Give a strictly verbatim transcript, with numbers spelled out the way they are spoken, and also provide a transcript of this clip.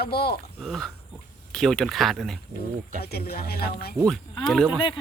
โบ เออเคี้ยวจนขาดเลยเนี่ย โอ้ เขาจะเหลือให้เราไหม อุ้ยจะเหลือปะ เลข